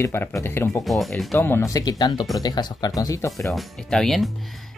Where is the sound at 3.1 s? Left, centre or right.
Left.